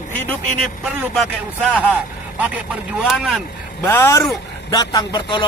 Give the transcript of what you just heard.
Hidup ini perlu pakai usaha, pakai perjuangan, baru datang pertolongan.